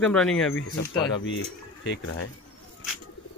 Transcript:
एकदम रनिंग है अभी, उड़ता ये सब पर है। अभी फेंक रहा है।